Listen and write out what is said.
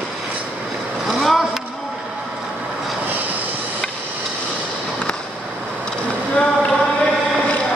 Хорош!